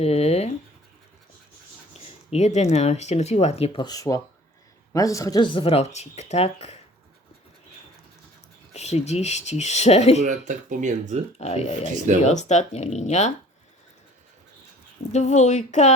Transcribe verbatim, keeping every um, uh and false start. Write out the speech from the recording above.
Jedenaście, no i ładnie poszło. Masz chociaż zwrocik, tak? Trzydzieści sześć. Akurat tak pomiędzy się Ajajaj. I wcisnęło. ostatnia linia. Dwójka.